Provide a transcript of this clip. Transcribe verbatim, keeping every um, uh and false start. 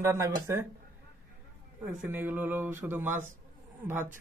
রান্না করছে। দেখছেন, এগুলো হলো শুধু মাছ ভাজছে।